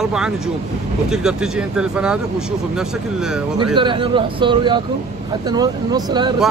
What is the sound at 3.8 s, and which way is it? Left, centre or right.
Speech, centre.